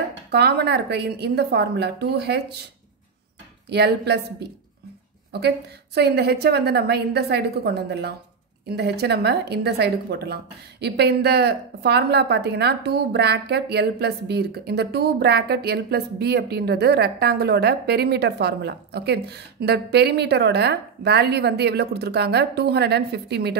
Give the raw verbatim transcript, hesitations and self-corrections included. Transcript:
காமனாக இருக்கிற இந்த formula two h L plus B. Okay, so இந்த ஹெச்சை வந்து நம்ம இந்த சைடுக்கு கொண்டு வந்துடலாம். இந்த ஹெச்சை நம்ம இந்த சைடுக்கு போட்டுடலாம். இப்போ இந்த ஃபார்முலா பார்த்தீங்கன்னா two bracket L plus B இருக்குது. இந்த two bracket L plus B அப்படின்றது ரெக்டாங்கிளோட perimeter formula. Okay, இந்த பெரிமீட்டரோட வேல்யூ வந்து எவ்வளோ கொடுத்துருக்காங்க? Two hundred and fifty metre.